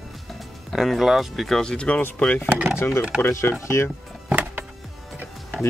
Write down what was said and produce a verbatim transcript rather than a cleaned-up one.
And gloves, because it's gonna spray fuel. It's under pressure here.